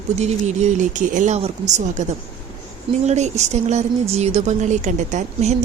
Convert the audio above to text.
പുതിയൊരു വീഡിയോയിലേക്ക് എല്ലാവർക്കും സ്വാഗതം. നിങ്ങളുടെ ഇഷ്ടങ്ങളറിഞ്ഞ് ജീവിത പങ്കാളിയെ കണ്ടെത്താൻ മെഹന്തി.